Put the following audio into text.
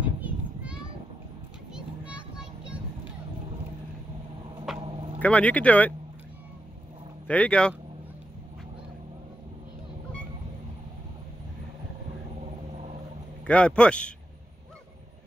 Come on, you can do it. There you go. Go ahead, push.